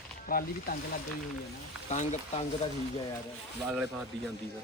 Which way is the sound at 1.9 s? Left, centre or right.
Left.